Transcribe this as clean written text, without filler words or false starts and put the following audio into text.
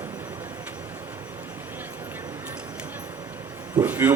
Perfíl.